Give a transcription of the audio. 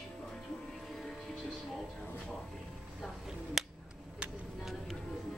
Finds waiting here keeps a small town talking. Stop fiddling. This is none of your business.